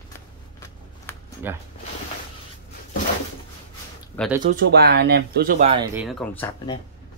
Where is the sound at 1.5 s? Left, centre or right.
Centre.